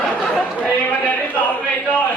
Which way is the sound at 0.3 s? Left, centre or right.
Left.